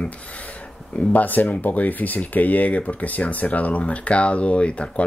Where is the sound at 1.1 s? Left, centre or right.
Left.